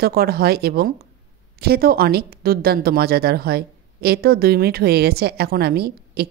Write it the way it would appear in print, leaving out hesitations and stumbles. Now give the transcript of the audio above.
হয় এবং খেতেও অনেক দুর্দান্ত মজাদার হয়। এই তো 2 মিনিট হয়ে গেছে। এখন আমি